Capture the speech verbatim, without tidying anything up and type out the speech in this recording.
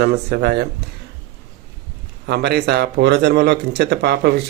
నమశివాయ. అంబరీష, పూర్వజన్మలో కించిత్ పాప.